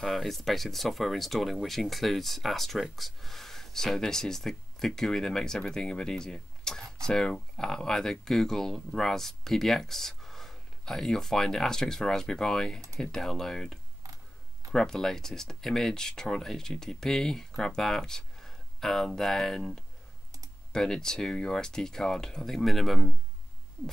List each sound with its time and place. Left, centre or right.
0.0 s speech: centre
14.0 s tick-tock: right
14.7 s speech: centre